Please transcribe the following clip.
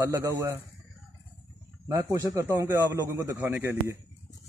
लगा हुआ है। मैं कोशिश करता हूँ कि आप लोगों को दिखाने के लिए।